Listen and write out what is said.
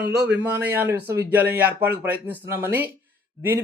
విమానయాన విశ్వవిద్యాలయం ఏర్పాటుకు ప్రయత్నిస్తున్నామని, దీని.